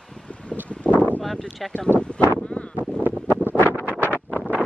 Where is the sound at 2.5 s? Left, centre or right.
Left.